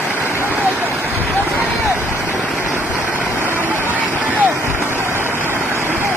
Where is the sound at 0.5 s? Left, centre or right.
Right.